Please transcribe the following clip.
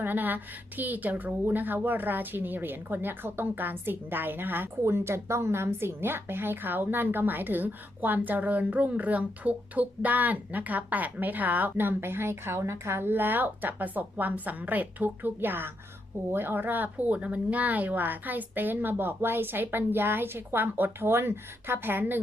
นั้นนะคะที่จะรู้นะคะว่าราชินีเหรียญคนนี้เขาต้องการสิ่งใดนะคะ คุณจะต้องนำสิ่งเนี้ยไปให้เขานั่นก็หมายถึงความเจริญรุ่งเรืองทุกๆด้านนะคะ8ไม้เท้านำไปให้เขานะคะ แล้วจะประสบความสำเร็จทุกๆอย่างโอ้ยออร่าพูดนะมันง่ายว่ะไพ่ Strength มาบอกว่าให้ใช้ปัญญาให้ใช้ความอดทน ถ้าแผนหนึ่ง